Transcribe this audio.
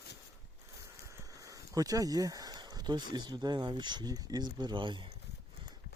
Хоча є хтось із людей навіть, що їх і збирає.